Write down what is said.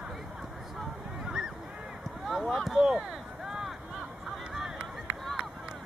No łatwo!